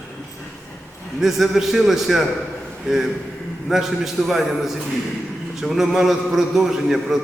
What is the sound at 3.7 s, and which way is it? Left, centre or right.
A man's voice, centre.